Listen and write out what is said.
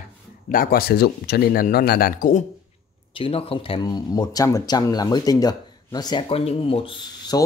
đã qua sử dụng, cho nên là nó là đàn cũ, chứ nó không thể 100% là mới tinh được. Nó sẽ có những một số.